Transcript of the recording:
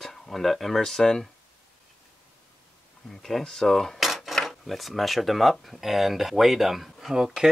on the Emerson. Okay, so let's measure them up and weigh them. Okay.